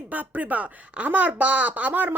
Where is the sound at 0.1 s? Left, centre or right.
Right.